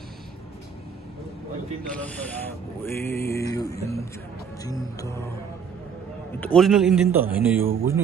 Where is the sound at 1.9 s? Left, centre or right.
Centre.